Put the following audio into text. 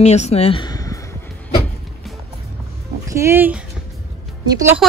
Местные. Окей. Неплохой.